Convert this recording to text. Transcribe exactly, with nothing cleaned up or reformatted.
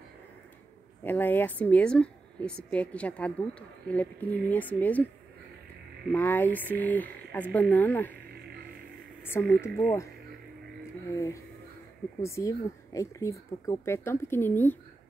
Ela é assim mesmo. Esse pé aqui já tá adulto, ele é pequenininho assim mesmo. Mas se as bananas são muito boas. É, inclusive, é incrível, porque o pé é tão pequenininho.